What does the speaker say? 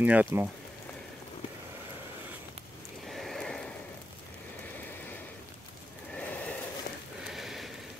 Понятно.